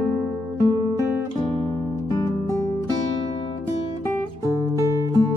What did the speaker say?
(no speech)